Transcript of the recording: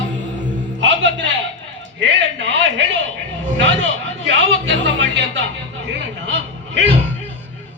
ಹಾಗಾದ್ರೆ ಹೇಳಣ್ಣ, ಹೇಳು, ನಾನು ಯಾವ ಕೆಲಸ ಮಾಡ್ಲಿ ಅಂತ ಹೇಳಣ್ಣ, ಹೇಳು.